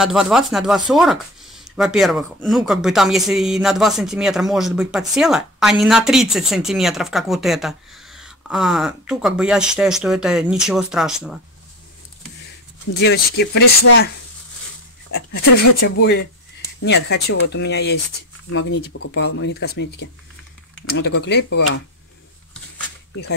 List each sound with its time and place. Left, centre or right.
0.0 s speech: centre
13.0 s speech: left
16.0 s speech: left